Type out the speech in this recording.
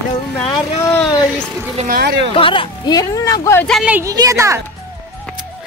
मार्यो स्कुटीले मार्यो। घर हेर्नु न गयो जान्ले कि के त।